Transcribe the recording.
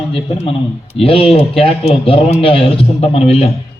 అని చెప్పని మనం ఏళ్ళలో కేకలు గర్వంగా అరుచుకుంటా మనం వెళ్ళాం.